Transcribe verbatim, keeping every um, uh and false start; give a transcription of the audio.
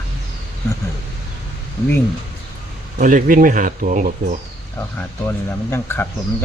วิ่ง เอาเลขวิ่นไม่หาตัวบ่ปู เอาหาตัวนี่แหละมันยังขัดผม